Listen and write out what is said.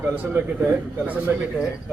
കലശം വെക്കട്ടെ, കലശം വെക്കട്ടെ.